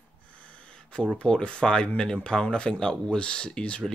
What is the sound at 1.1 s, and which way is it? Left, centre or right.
Speech, centre.